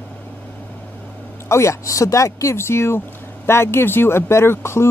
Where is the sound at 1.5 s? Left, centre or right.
Left.